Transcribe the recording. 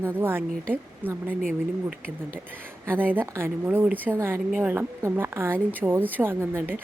അത് വാങ്ങിയിട്ട് നമ്മുടെ നെവിനും കുടിക്കുന്നുണ്ട്. അതായത് അനുമോള് കുടിച്ച നാരങ്ങ വെള്ളം നമ്മൾ ആരും ചോദിച്ചു വാങ്ങുന്നുണ്ട്.